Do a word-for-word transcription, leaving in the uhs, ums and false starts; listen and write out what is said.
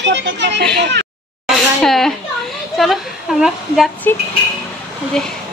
হ্যাঁ চলো আমরা যাচ্ছি। যে।